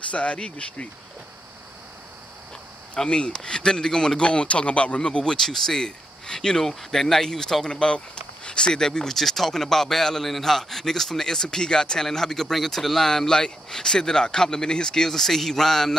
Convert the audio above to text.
Side Eagle Street. I mean, then they gonna wanna go on talking about remember what you said. You know, that night he was talking about, said that we was just talking about battling and how niggas from the S&P got talent and how we could bring it to the limelight. Said that I complimented his skills and say he rhymed.